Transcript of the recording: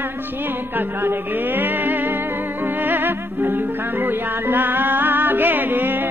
ချင်းကကတကယ်အလူခံမှုရလာခဲ့တယ်။